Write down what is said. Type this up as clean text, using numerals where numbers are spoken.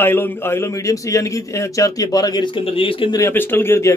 आइलो मीडियम से, यानी कि 4 3 12 गियर इसके अंदर दिए। इसके अंदर यहाँ पे स्टल गियर दिया।